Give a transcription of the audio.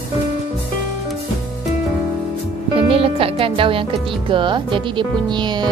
Ini lekatkan daun yang ketiga. Jadi dia punya